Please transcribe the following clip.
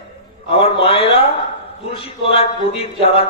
আমার মায়েরা তুলসী তলায় প্রদীপ জ্বালাচ্ছে।